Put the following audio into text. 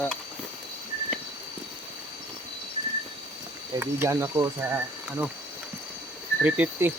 Kaibigan ako sa ano 350.